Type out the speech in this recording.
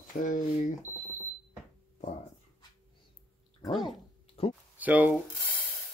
Okay. 5. All right. Cool. So.